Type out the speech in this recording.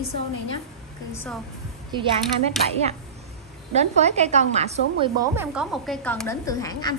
Xô này nhá, cây xô chiều dài 2m7 ạ. Đến với cây cần mã số 14 em có một cây cần đến từ hãng.